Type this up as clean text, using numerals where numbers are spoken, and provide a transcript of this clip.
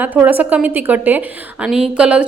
थोडासा कमी तिखट आहे आणि कलर.